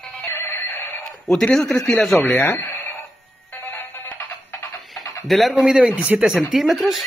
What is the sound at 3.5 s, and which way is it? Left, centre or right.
Music, left.